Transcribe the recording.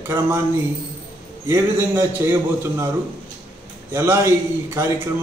క్రమాన్ని ఏ విధంగా చేయబోతున్నారు, ఎలా ఈ కార్యక్రమం.